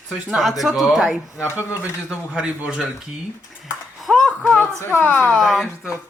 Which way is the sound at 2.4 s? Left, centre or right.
Centre.